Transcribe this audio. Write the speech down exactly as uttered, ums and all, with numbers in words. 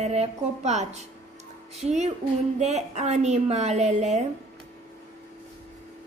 Copaci și unde animalele.